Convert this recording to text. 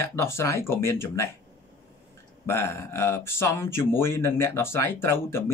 ដោះស្រាយក៏មានចំណេះ បាទ ផ្សំជាមួយនឹងអ្នកដោះស្រាយត្រូវតែ។